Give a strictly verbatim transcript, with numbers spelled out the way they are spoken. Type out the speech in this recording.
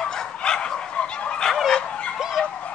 Howdy.